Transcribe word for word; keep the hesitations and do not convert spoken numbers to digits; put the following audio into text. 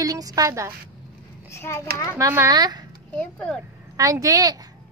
Piling espada. Sada. Mama? Ipot. Angie?